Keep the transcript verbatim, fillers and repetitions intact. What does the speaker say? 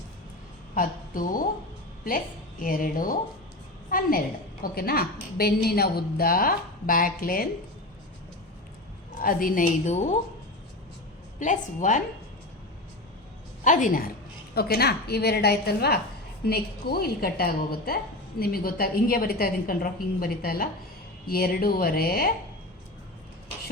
ಹತ್ತು ಪ್ಲಸ್ ಎರಡು ಹನ್ನೆರಡು, ಓಕೆನಾ? ಬೆನ್ನಿನ ಉದ್ದ, ಬ್ಯಾಕ್ ಲೆಂತ್ ಹದಿನೈದು ಪ್ಲಸ್ ಒನ್ ಹದಿನಾರು, ಓಕೆನಾ? ಇವೆರಡು ಆಯ್ತಲ್ವಾ? ನೆಕ್ಕು ಇಲ್ಲಿ ಕಟ್ಟಾಗಿ ಹೋಗುತ್ತೆ. ನಿಮಗೆ ಗೊತ್ತಾಗ ಹಿಂಗೆ ಬರಿತಾ ಇದ್ದೀನಿ ಕಣ್ರೋ, ಹಿಂಗೆ ಬರಿತಾ ಇಲ್ಲ. ಎರಡೂವರೆ.